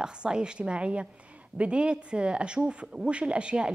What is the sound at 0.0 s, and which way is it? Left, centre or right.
A woman's voice, centre.